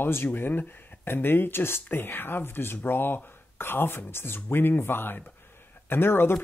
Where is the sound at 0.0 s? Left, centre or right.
Left.